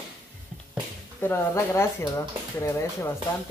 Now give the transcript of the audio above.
Pero la verdad, gracias, ¿no? Se le agradece bastante.